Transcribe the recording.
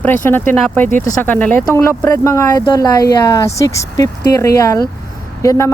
Presyo na tinapay dito sa kanila. Itong loaf bread, mga idol, ay 650 riyal. Yan naman.